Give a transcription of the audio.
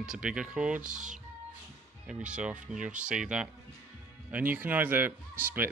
Into bigger cords. Every so often you'll see that. And you can either split